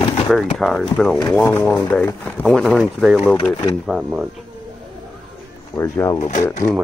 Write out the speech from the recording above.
Very tired. It's been a long, long day. I went hunting today a little bit, didn't find much. Where's y'all a little bit? Anyway.